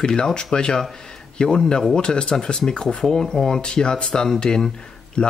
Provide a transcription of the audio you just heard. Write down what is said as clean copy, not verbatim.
Für die Lautsprecher. Hier unten der rote ist dann fürs Mikrofon und hier hat es dann den